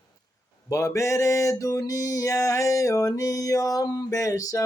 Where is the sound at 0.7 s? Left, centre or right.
Left.